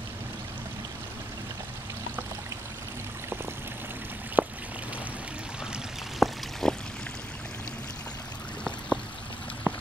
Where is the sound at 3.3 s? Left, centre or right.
Right.